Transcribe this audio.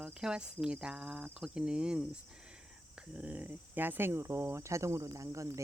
캐왔습니다. 거기는 그 야생으로 자동으로 난 건데.